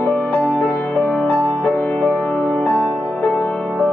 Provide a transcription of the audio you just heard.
(no speech)